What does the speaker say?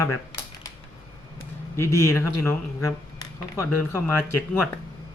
แบบดีๆนะครับพี่น้องครับเขาก็เดินเข้ามา7งวด